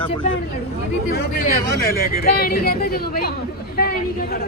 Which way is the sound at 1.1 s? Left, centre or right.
Left.